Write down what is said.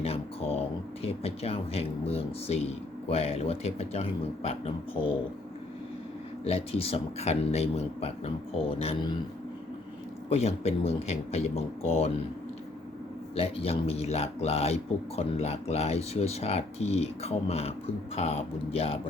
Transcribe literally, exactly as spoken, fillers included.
นามของเทพเจ้าแห่งเมืองสี่แควหรือว่าเทพเจ้าแห่งเมืองปากน้ำโพ และที่สำคัญในเมืองปากน้ำโพนั้น ก็ยังเป็นเมืองแห่งพญามังกร และยังมีหลากหลายผู้คนหลากหลายเชื้อชาติที่เข้ามาพึ่งพาบุญญาบ